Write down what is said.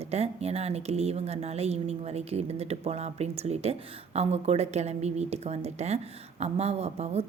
வந்துட்டேன். ஏன்னா அன்றைக்கி லீவுங்கிறனால ஈவினிங் வரைக்கும் இருந்துட்டு போகலாம் அப்படின்னு சொல்லிட்டு அவங்க கூட கிளம்பி வீட்டுக்கு வந்துட்டேன். அம்மாவும் அப்பாவும்.